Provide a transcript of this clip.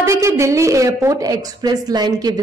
दें कि Delhi airport express line के।